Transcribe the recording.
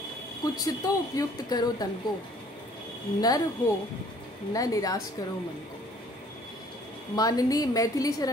कुछ तो उपयुक्त करो तन को, नर हो न निराश करो मन को। माननीय मैथिली शरण।